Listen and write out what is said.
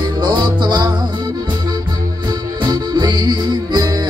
Tvar. Liv je.